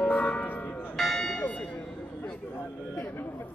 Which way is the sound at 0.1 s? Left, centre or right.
Left.